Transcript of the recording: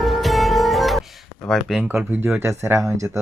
তো ভাই, prank call ভিডিওটা সেরা হয়েছে। তো।